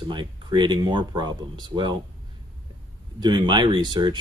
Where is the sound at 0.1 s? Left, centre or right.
Centre.